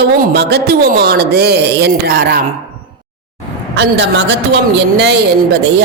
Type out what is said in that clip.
மிகவும் மகத்துவமானது என்றாராம். அந்த மகத்துவம் என்ன என்பதை